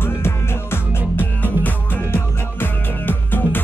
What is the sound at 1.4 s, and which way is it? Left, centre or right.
Music, left.